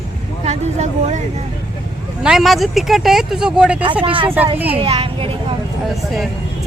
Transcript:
का तुझा गोड आहे ना? नाही, माझं तिखट आहे, तुझं गोड आहे, त्यासाठी शेव टाकली. I am getting असे.